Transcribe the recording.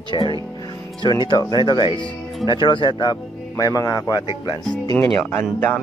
Cherry. So nito, ganito guys, natural setup, may mga aquatic plants. Tingnan nyo, ang dami.